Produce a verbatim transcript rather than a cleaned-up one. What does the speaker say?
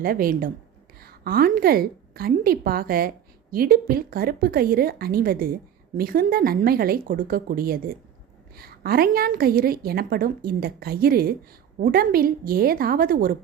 வேண்டும். ஆண்கள் கண்டிப்பாக இடுப்பில் கருப்பு கயிறு அணிவது மிகுந்த நன்மைகளை கொடுக்கக்கூடியது. அரைஞான் கயிறு எனப்படும் இந்த கயிறு உடம்பில் ஏதாவது ஒரு.